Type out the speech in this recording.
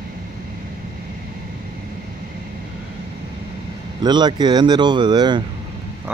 Looked like it ended over there.